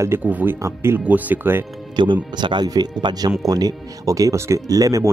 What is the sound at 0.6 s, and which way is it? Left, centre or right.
Speech, right.